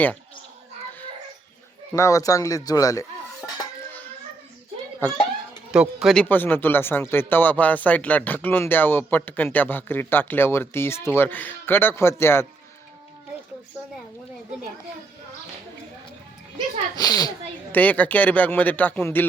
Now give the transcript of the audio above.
नाव चांगलीच जुळाले. तो कधीपासून तुला सांगतोय, तवा साईडला ढकलून द्यावं पटकन. त्या भाकरी टाकल्यावरती इस्तूवर कडक होत्यात. ते एका कॅरी बॅग मध्ये टाकून दिलं.